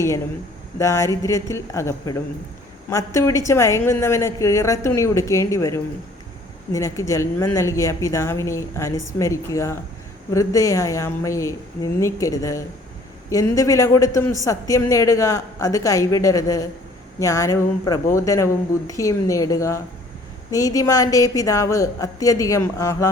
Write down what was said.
പ്രിയനും ദാരിദ്ര്യത്തിൽ അകപ്പെടും. മത്തുപിടിച്ച് മയങ്ങുന്നവന് കീറത്തുണി ഉടുക്കേണ്ടി വരും. നിനക്ക് ജന്മം നൽകിയ പിതാവിനെ അനുസ്മരിക്കുക. വൃദ്ധയായ അമ്മയെ നിന്ദിക്കരുത്. എന്തു വില കൊടുത്തും സത്യം നേടുക, അത് കൈവിടരുത്. ജ്ഞാനവും പ്രബോധനവും ബുദ്ധിയും നേടുക. നീതിമാന്റെ പിതാവ് അത്യധികം.